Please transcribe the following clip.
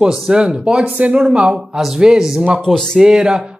Coçando pode ser normal. Às vezes uma coceira,